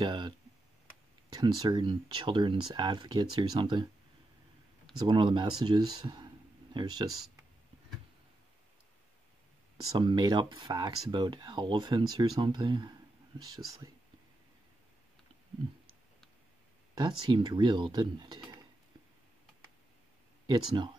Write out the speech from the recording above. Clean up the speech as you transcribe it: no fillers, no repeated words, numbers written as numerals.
Concerned Children's Advocates or something. It's one of the messages. There's just some made up facts about elephants or something. It's just like, that seemed real, didn't it? It's not.